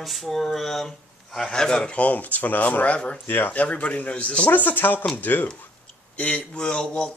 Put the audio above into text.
For I have that at home. It's phenomenal. Forever. Yeah. Everybody knows this. And what does the talcum do? It will, well,